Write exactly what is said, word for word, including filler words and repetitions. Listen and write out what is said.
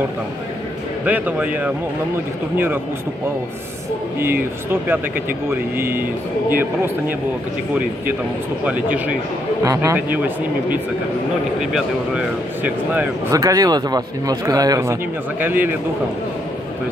До этого я на многих турнирах выступал и в сто пятой категории, и где просто не было категории, где там выступали тяжи. То есть Ага. приходилось с ними биться. Как бы многих ребят я уже всех знаю. Закалило это вас немножко, наверное. Да, То есть они меня закалили духом.